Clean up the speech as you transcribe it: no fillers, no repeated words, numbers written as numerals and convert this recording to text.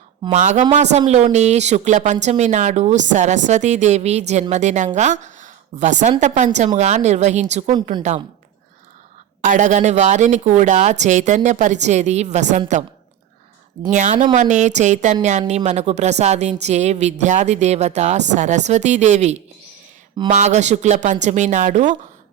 మాఘమాసంలోని శుక్ల పంచమి నాడు సరస్వతీదేవి జన్మదినంగా వసంత పంచమిగా నిర్వహించుకుంటుంటాం. అడగని వారిని కూడా చైతన్యపరిచేది వసంతం. జ్ఞానం అనే చైతన్యాన్ని మనకు ప్రసాదించే విద్యాది దేవత సరస్వతీదేవి. మాఘశుక్ల పంచమి నాడు.